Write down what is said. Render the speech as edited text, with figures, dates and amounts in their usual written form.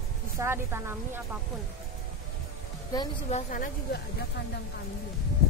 Bisa ditanami apapun. Dan di sebelah sana juga ada kandang kambing.